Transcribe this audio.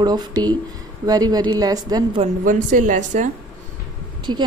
Of t very very less than 1, 1 से less है, ठीक है।